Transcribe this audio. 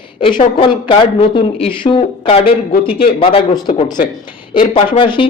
এই সকল কার্ড নতুন ইস্যু কার্ডের গতিকে বাধাগ্রস্ত করছে। এর পাশাপাশি।